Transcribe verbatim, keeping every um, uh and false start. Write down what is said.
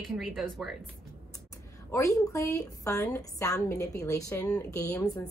Can read those words. Or you can play fun sound manipulation games and